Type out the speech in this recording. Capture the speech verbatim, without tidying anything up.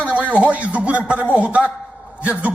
Його і здобудемо перемогу так, як здобули.